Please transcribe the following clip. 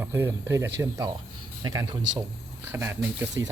มาเพิ่มเพื่อจะเชื่อมต่อในการขนส่งขนาด 1.4